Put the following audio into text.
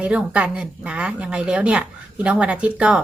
ในเรื่องของการเงินนะยังไงแล้วเนี่ยพี่น้องวันอาทิตย์ก็